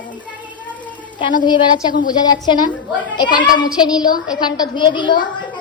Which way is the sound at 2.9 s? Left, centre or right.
Centre.